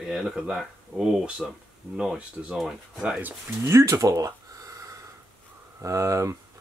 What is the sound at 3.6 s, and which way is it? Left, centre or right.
Speech, right.